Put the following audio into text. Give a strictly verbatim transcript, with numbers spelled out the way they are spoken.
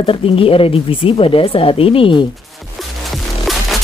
Tertinggi Eredivisie pada saat ini.